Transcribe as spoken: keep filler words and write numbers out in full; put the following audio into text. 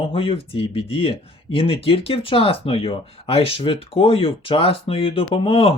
В цій біді, і не тільки вчасною, а й швидкою вчасною допомогою.